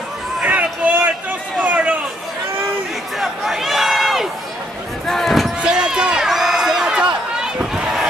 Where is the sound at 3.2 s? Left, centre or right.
Centre.